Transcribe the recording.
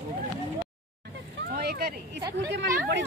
और एकर स्कूल के मन बड़ी।